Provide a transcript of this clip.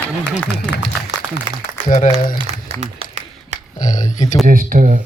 तर इथे ज्येष्ठ.